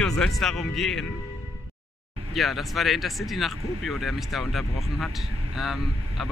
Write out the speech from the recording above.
Soll es darum gehen? Ja, das war der Intercity nach Kuopio, der mich da unterbrochen hat. Aber